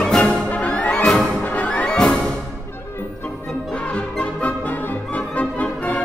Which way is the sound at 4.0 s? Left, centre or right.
Left.